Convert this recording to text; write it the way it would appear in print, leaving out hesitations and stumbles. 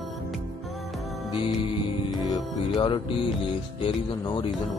The priority list, there is no reason.